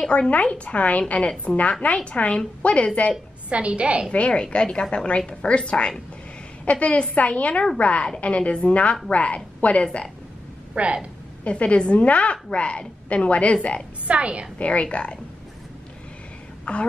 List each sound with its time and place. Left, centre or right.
0.0 s a woman's voice: centre
3.4 s a woman's voice: right
4.3 s a woman's voice: centre
10.7 s speech: centre
11.4 s a woman's voice: left
14.0 s a woman's voice: right
14.6 s a woman's voice: left
16.7 s a woman's voice: left